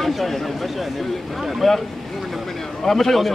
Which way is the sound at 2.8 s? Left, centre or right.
Centre.